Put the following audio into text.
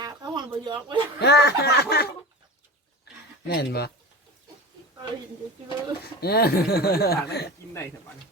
เขาหอนบ่ยอกไว้ แม่นบ่ เอาหินซื่อ ปากได้กินได้สบาย